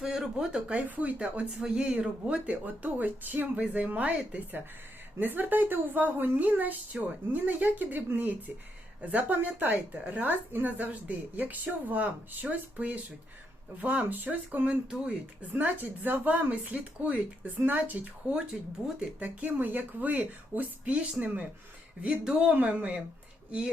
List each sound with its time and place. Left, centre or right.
0.0 s speech: centre
0.9 s speech: right
1.6 s speech: centre
5.2 s speech: right
22.0 s speech: centre